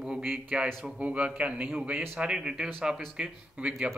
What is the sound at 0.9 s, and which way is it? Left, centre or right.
Speech, right.